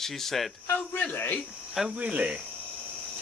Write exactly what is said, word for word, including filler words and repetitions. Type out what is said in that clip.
She said, "Oh, really? Oh, really?"